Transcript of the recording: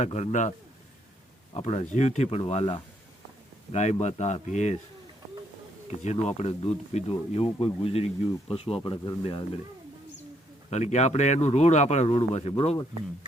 ઘરના આપણા જીવથી પણ વાલા ગાય માતા, ભેંસ કે જેનું આપણે દૂધ પીધું, એવું કોઈ ગુજરી ગયું પશુ આપણા ઘરને આંગણે, કારણ કે આપણે એનું ઋણ આપણા ઋણમાં છે, બરોબર?